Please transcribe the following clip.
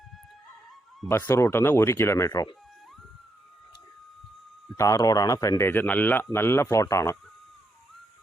Bus റൂട്ടിൽ നിന്ന് 1 കിലോമീറ്ററും. ടാർ റോഡാണ് ഫ്രണ്ടേജ്. നല്ല നല്ല പ്ലോട്ടാണ്.